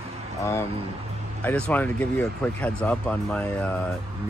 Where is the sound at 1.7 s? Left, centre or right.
Centre.